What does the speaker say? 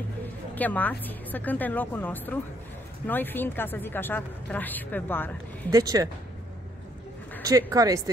Chemați să cânte în locul nostru, noi fiind, ca să zic așa, trași pe bară. De ce? Care este